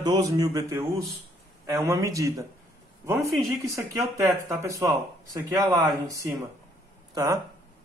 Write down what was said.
12 mil BTUs é uma medida. Vamos fingir que isso aqui é o teto, tá, pessoal? Isso aqui é a laje em cima, tá?